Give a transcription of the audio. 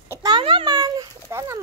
Ito naman. Ito naman.